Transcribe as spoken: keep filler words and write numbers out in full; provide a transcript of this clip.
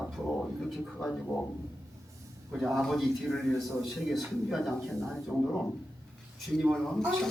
앞으로 이렇게 커가지고 그저 아버지 뒤를 위해서 세계 선교하지 않겠나 할 정도로 주님을 엄청.